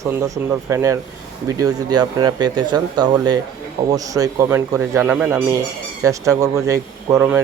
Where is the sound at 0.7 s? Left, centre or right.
Centre.